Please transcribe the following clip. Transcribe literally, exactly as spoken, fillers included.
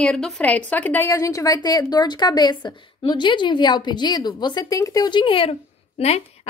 Do frete. Só que daí a gente vai ter dor de cabeça. No dia de enviar o pedido, você tem que ter o dinheiro, né?